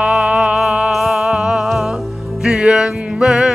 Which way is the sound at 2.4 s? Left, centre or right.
Centre.